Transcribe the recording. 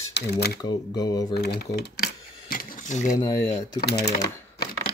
In one coat, go over one coat. And then I took my